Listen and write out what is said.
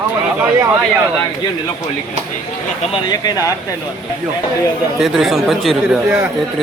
તમારે એકઈના હાથ નો. 3325 રૂપિયા, 33.